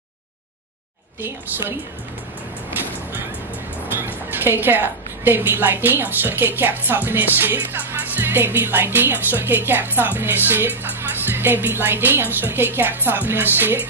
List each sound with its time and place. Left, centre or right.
4.0 s a woman's voice: right